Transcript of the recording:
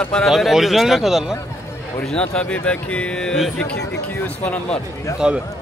Para veremiyoruz Tabii orijinal ne kanka. kadar lan? Orijinal tabii belki 200 falan var. Tabii.